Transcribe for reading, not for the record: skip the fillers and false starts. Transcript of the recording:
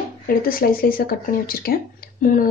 எடுத்து slice ஸ்லைஸாக cut பண்ணி வச்சுருக்கேன். 3.